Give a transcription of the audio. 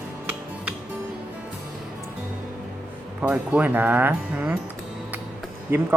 พ่อไอ้คู่ให้นะ ยิ้มก่อน.